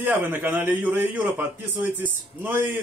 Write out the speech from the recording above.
Вы на канале Юра и Юра, подписывайтесь. Ну и